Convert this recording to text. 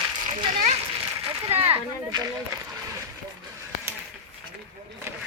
எத்தனை? 12 12.